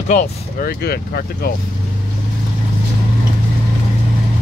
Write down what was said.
Golf. Very good. Carte de golf.